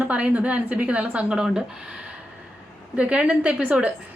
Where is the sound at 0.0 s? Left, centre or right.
Right.